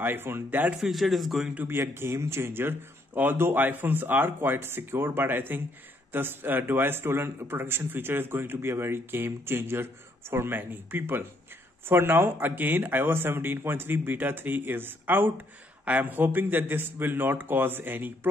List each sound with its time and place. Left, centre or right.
0.0 s a man's voice: right
0.7 s a man's voice: centre
1.5 s a man's voice: right